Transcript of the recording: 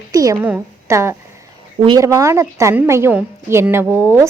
சத்தியமும் உயர்வான தன்மையும் என்னவோ.